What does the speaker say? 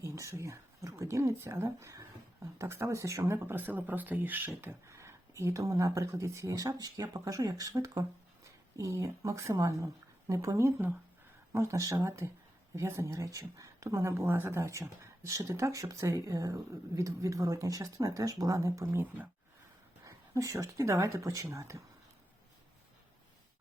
Іншої рукодільниці, але так сталося, що мене попросили просто її зшити. І тому на прикладі цієї шапочки я покажу, як швидко і максимально непомітно можна зшивати в'язані речі. Тут в мене була задача зшити так, щоб цей відворотня частина теж була непомітна. Ну що ж, тоді давайте починати.